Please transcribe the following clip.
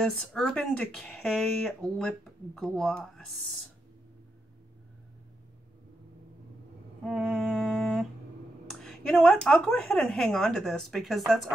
This Urban Decay lip gloss. You know what? I'll go ahead and hang on to this because that's